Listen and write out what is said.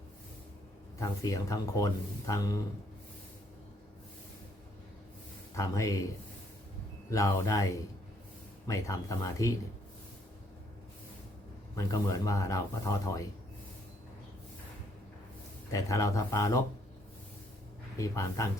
ทั้งเสียงทั้งคนทั้ง ทำให้ เราได้ ไม่ทำสมาธิ มันก็เหมือนว่าเราก็ท้อถอย แต่ถ้าเราปรารภ มีความตั้ง